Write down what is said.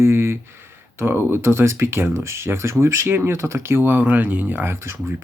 To jest piekielność. Jak ktoś mówi przyjemnie, to takie uauralnienie, a jak ktoś mówi